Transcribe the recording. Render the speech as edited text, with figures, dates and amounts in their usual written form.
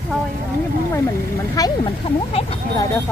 Thôi, mình thấy mình không muốn thấy thật là được.